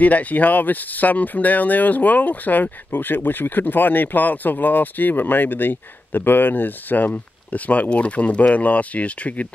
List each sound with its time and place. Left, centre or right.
0.0 s speech: left
7.5 s speech: left